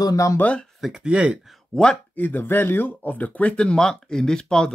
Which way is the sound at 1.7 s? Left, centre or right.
Centre.